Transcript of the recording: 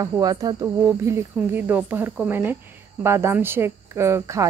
हुआ था तो वो भी लिखूँगी। दोपहर को मैंने बादाम शेक खा।